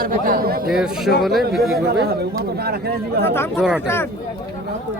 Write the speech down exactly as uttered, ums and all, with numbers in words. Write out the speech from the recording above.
দেড়শো হলে বিক্রি করবে জোড়াটা।